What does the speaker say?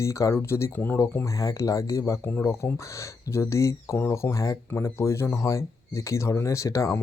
কারুর যদি কোনো রকম হ্যাক লাগে বা কোনো রকম হ্যাক মানে প্রয়োজন হয় যে কী ধরনের, সেটা।